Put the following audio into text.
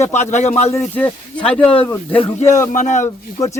পাঁচ ভাগে মাল দিয়ে দিচ্ছে, সাইডে ঢেল ঢুকিয়ে মানে ই করছে।